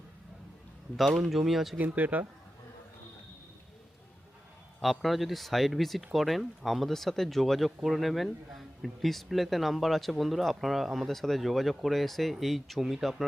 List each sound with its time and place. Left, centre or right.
0.9 s speech: centre
1.8 s speech: right
4.8 s speech: centre